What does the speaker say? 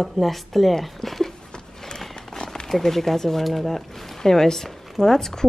Nestlé. Figured you guys would want to know that. Anyways, well, that's cool.